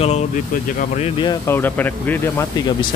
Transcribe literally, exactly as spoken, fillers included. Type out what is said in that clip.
Kalau di jackhammer ini dia kalau udah pendek begini dia mati, gak bisa.